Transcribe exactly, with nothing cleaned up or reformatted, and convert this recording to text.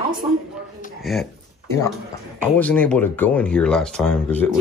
Awesome. Yeah, you know, I wasn't able to go in here last time because it was.